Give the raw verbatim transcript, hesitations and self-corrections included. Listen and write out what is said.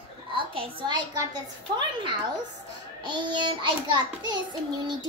Okay, so I got this farmhouse, and I got this, and you need to